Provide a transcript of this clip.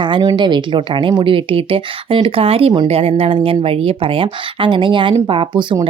നാനുവിന്റെ വീട്ടിലോട്ടാണ്. മുടി വെട്ടിയിട്ട് അതിനൊരു കാര്യമുണ്ട്, അതെന്താണെന്ന് ഞാൻ വഴിയെ പറയാം. അങ്ങനെ ഞാനും പാപ്പൂസും കൂടെ.